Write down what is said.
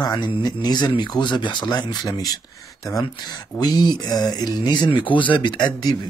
عن ال nasal mucosa بيحصل لها inflammation، تمام. وال nasal mucosa بتأدي.